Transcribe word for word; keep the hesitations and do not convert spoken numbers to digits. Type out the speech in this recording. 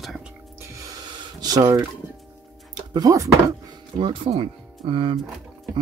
Out. So, but apart from that, it worked fine. Um,